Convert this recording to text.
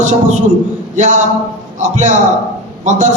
वर्षापासून या आपल्या मतदार.